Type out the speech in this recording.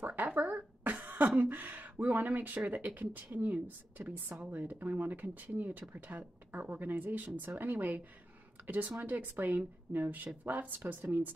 Forever. We want to make sure that it continues to be solid, and we want to continue to protect our organization. So anyway, I just wanted to explain, shift left supposed to mean.